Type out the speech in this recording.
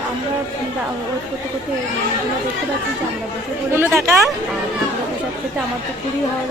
আমরা ওয়েট করতে করতে তোমরা দেখতে পাচ্ছি যে আমরা বসে পড়েছি। আর ঠাকুরের প্রসাদ খেতে আমার তো খুবই ভালো।